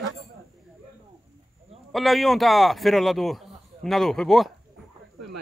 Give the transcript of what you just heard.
Olha aí onde tá a feira lá do Minador, foi boa? Foi.